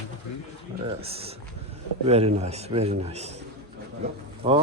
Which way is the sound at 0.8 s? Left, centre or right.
Centre.